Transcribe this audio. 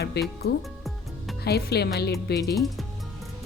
ಮಾಡಬೇಕು, ಹೈ ಫ್ಲೇಮಲ್ಲಿ ಇಡಬೇಡಿ.